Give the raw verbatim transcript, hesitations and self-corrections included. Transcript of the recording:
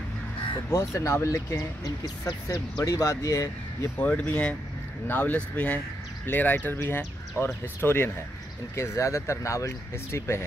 तो बहुत से नावल लिखे हैं। इनकी सबसे बड़ी बात यह है, ये पोइट भी हैं, नावलिस्ट भी हैं, प्ले राइटर भी हैं और हिस्टोरियन हैं। इनके ज़्यादातर नावल हिस्ट्री पे हैं।